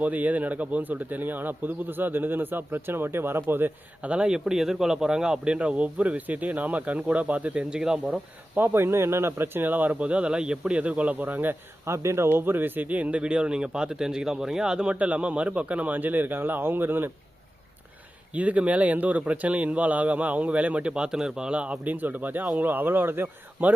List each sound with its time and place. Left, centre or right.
0.0 s speech: right
4.0 s speech: right
7.7 s speech: centre
8.5 s speech: right
10.0 s speech: right
11.9 s speech: right
18.3 s speech: right
21.9 s speech: right